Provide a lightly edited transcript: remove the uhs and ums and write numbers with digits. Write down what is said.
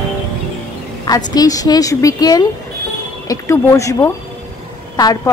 আজকেই শেষ বিকেল, একটু বসবো, তারপর।